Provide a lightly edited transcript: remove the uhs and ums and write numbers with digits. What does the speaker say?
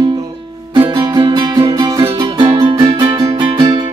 我们都是好朋友。